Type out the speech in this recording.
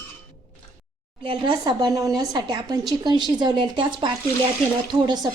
आपल्याला रस्सा बनवण्यासाठी आपण चिकन शिजवलेलं त्याच पातेल्यात आहे ना थोडंसं.